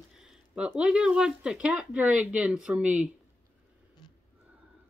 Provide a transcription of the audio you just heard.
But look at what the cat dragged in for me.